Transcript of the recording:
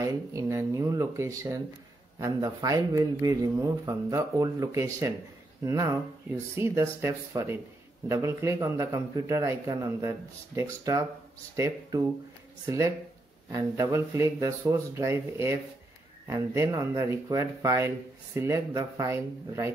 In a new location, and the file will be removed from the old location. Now you see the steps for it. Double click on the computer icon on the desktop. Step 2, select and double click the source drive F, and then on the required file, select the file, right.